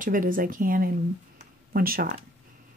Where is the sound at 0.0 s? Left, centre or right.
Right.